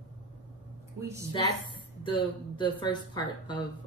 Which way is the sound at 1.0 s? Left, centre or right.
Centre.